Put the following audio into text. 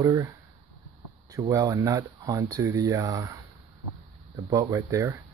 To weld a nut onto the bolt right there.